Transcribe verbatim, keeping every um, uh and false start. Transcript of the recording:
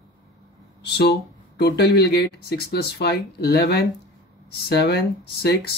So total will get six plus five, eleven, seven, six.